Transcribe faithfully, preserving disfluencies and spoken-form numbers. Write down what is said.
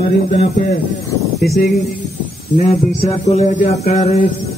Pe tising ne Birsa College akare.